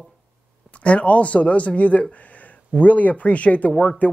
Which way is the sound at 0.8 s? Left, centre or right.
Left.